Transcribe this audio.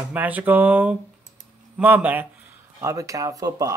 Magical moment of the Cal football.